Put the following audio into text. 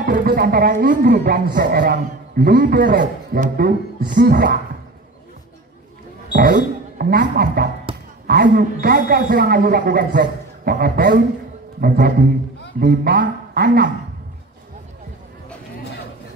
Berebut antara Indri dan seorang libero yaitu Siva. Poin 6-4. Ayu gagal serang Ayu lakukan set, maka poin menjadi 5-6.